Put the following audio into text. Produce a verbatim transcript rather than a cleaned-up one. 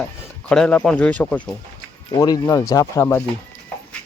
ખડેલા પણ જોઈ શકો છો, ઓરિજિનલ જાફરાબાદી.